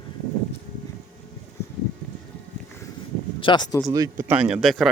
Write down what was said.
Часто задають питання, де краще.